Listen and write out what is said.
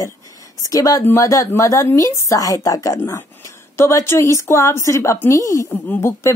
इसके बाद मदद, मदद मीन्स सहायता करना। तो बच्चों, इसको आप सिर्फ अपनी बुक पे।